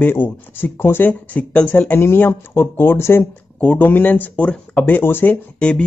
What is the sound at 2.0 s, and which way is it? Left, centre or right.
Speech, left.